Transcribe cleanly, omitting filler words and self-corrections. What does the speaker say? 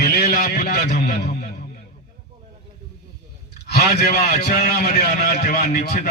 दिलेला बुद्ध धम्म हा जेव्हा आचरणामध्ये आणा तेव्हा निश्चित.